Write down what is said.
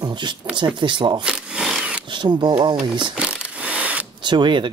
I'll just take this lot off. Just unbolt all these. Two here that